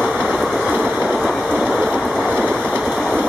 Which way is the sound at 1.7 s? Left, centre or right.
Right.